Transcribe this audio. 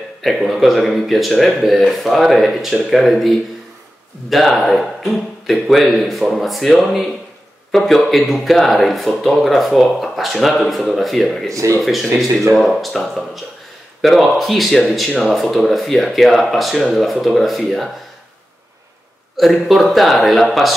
Ecco, una cosa che mi piacerebbe fare è cercare di dare tutte quelle informazioni, proprio educare il fotografo appassionato di fotografia, perché i professionisti loro stampano già, però chi si avvicina alla fotografia, che ha la passione della fotografia, riportare la passione.